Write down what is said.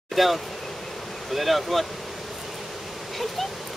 Down. Put that down, come on.